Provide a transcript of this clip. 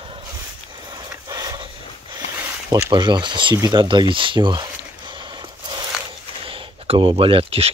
Вот, пожалуйста, себе надо давить с него. У кого болят кишки.